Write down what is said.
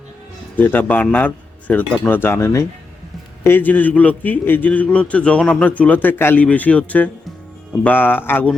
যেটা বার্নার, সেটা তো আপনারা জানেনই। এই জিনিসগুলো কি? এই জিনিসগুলো হচ্ছে যখন আপনার চুলাতে কালি বেশি হচ্ছে বা আগুন।